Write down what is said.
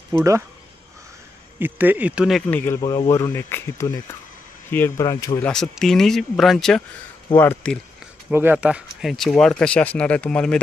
पुढं इथे इथून एक निघेल बघा, वरून एक, इथून एक, ही एक ब्रांच होईल. असं तिन्ही ब्रांच वाढतील. बघूया आता ह्यांची वाढ कशी असणार आहे, तुम्हाला मी.